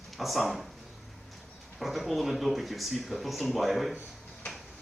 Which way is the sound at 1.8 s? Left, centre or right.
Centre.